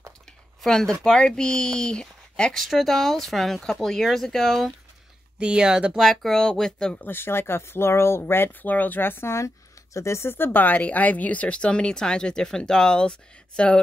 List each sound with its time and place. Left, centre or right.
0.6 s speech: centre
5.4 s speech: centre
5.9 s speech: centre
7.0 s speech: left